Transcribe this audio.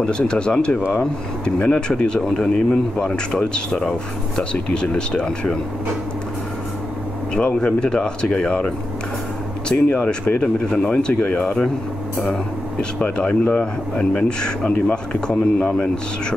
Und das Interessante war, die Manager dieser Unternehmen waren stolz darauf, dass sie diese Liste anführen. Das war ungefähr Mitte der 80er Jahre. 10 Jahre später, Mitte der 90er Jahre, ist bei Daimler ein Mensch an die Macht gekommen namens